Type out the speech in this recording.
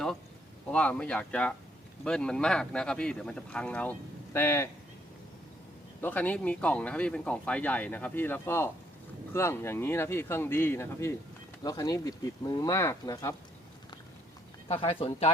เนาะเพราะว่าไม่อยากจะเบิ้ลมันมากนะครับพี่เดี๋ยวมันจะพังเอา แต่ รถคันนี้มีกล่องนะครับพี่เป็นกล่องไฟใหญ่นะครับพี่แล้วก็เครื่องอย่างนี้นะพี่เครื่องดีนะครับพี่รถคันนี้บิดติดมือมากนะครับ ถ้าใครสนใจ